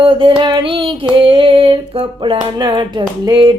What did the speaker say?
દેરાણી ઘેર, કપડાના ઢગલે.